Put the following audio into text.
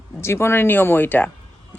জীবনের নিয়ম ওইটা।